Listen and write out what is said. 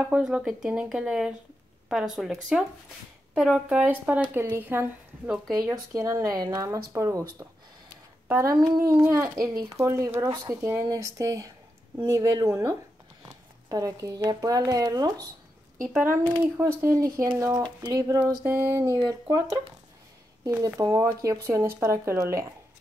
Abajo es lo que tienen que leer para su lección, pero acá es para que elijan lo que ellos quieran leer, nada más por gusto. Para mi niña elijo libros que tienen este nivel 1 para que ella pueda leerlos. Y para mi hijo estoy eligiendo libros de nivel 4 y le pongo aquí opciones para que lo lean.